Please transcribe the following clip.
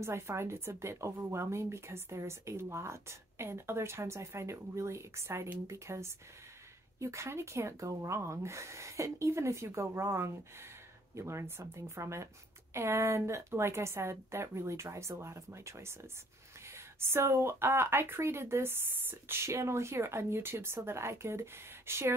I find it's a bit overwhelming because there's a lot, and other times I find it really exciting because you kind of can't go wrong. And even if you go wrong, you learn something from it. And like I said, that really drives a lot of my choices. So I created this channel here on YouTube so that I could share